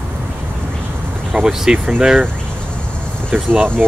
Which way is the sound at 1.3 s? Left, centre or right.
Centre.